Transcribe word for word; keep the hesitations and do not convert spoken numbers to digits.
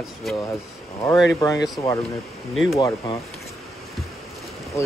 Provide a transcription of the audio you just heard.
Has already brought us the water, new water pump.